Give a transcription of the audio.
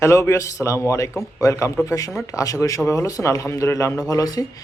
Hello viewers, আসসালামু আলাইকুম। Welcome to Fashion Mart. আশা করি সবাই ভালো আছেন। আলহামদুলিল্লাহ আমরা ভালো আছি।